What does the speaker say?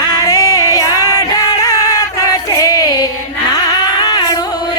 મારે અઢળક છે નાણું.